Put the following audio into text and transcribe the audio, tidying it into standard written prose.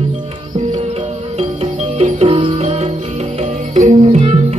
(no speech)